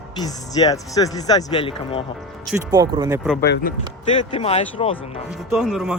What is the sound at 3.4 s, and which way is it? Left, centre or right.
Speech, left.